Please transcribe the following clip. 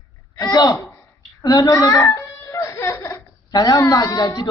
Ako, ana no no. Kaya ma ki da chi.